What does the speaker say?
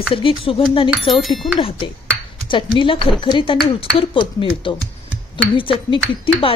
नैसर्गिक सुगंध आणि चव टिकून राहते. चटणीला खरखरीत आणि रुचकर पोत मिळतो. तुम्ही चटणी किती बारीक.